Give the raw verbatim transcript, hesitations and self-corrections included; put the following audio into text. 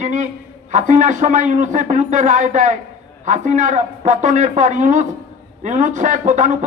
যিনি হাসিনার সময় ইউনূসের বিরুদ্ধে রায় দেয়, হাসিনার পতনের পর ইউনূস ইউনূস সাহেব প্রধান।